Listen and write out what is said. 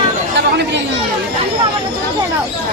তারপর ওখানে বিরিয়ানি নিয়ে।